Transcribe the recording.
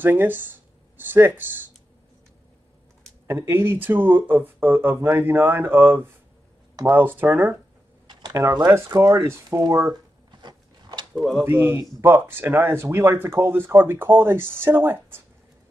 Porzingis, 6. And 82 of 99 of Myles Turner. And our last card is for the Bucks. And as we like to call this card, we call it a silhouette.